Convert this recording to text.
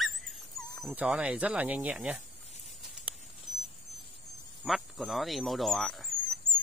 Con chó này rất là nhanh nhẹn nhé. Mắt của nó thì màu đỏ.